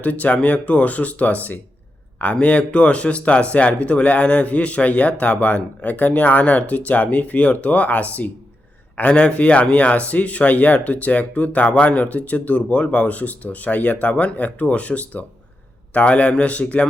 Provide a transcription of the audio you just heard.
হচ্ছে আমি একটু অসুস্থ আছি। আমি একটু অসুস্থ আছি আরবিতে বলে আনাফি শাইয়া তাবান। এখানে আনা অর্থ হচ্ছে আমি, ফি অর্থ আসি, আনাফি আমি আসি, শাইয়া অর্থ হচ্ছে একটু, তাবান অর্থ হচ্ছে দুর্বল বা অসুস্থ, শাইয়া তাবান একটু অসুস্থ। তাহলে আমরা শিখলাম।